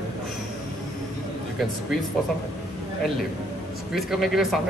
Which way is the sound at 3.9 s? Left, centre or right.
Centre.